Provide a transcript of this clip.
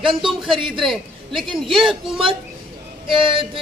गंदम खरीद रहे हैं, लेकिन ये हुकूमत।